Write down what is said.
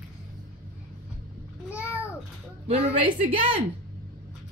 No. We're gonna race again.